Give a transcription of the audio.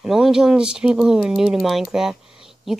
I'm only telling this to people who are new to Minecraft. You